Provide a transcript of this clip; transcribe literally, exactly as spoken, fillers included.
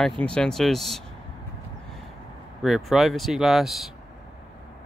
Parking sensors, rear privacy glass.